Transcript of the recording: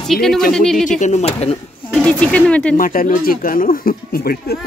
Chicken mutton ಎಲ್ಲಿದೆ? Chicken mutton. ಇಲ್ಲಿ chicken mutton. Mutton chicken.